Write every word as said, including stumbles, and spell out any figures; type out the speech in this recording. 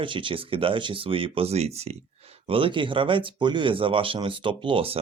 Чи скидаючи свої позиції. Великий гравець полює за вашими стоп-лосами.